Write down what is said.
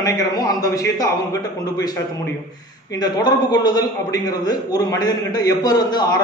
நினைக்கிறோமோ அந்த விஷயத்தை அவங்ககிட்ட கொண்டு போய் சேர்த்த முடியும். இந்த தொடர்பு கொள்ளுதல் அப்படிங்கிறது ஒரு மனிதன்கிட்ட எப்போ இருந்து